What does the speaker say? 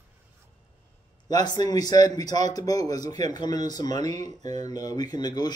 Last thing we said, we talked about was, okay, I'm coming in some money and we can negotiate.